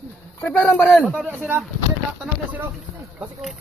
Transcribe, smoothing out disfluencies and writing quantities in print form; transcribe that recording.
Prepare ang baril. Tanaw sila. Tanaw sila.